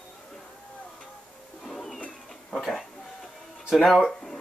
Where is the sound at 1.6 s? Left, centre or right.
Centre.